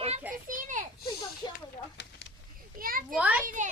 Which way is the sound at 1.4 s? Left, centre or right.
Centre.